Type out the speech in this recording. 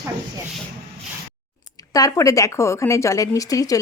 তারপরে দেখো ওখানে জলের মিস্ত্রি চলে।